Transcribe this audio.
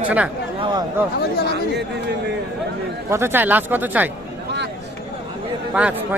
না কত চাই লাস্ট? কত চাই? 5।